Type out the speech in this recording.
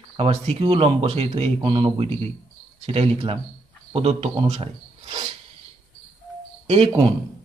আবার সিকিউ লম্ব, সেহেতু এই কোণ 90 ডিগ্রি, সেটাই লিখলাম প্রদত্ত অনুসারে। এই কোণ।